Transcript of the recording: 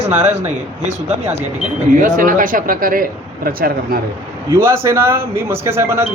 नाराज नाही आहे, हे सुद्धा मी आज या ठिकाणी व्यक्त युवा सेना कशा प्रकारे प्रचार करणार आहे? युवा सेना, मी मस्के साहेबांना आज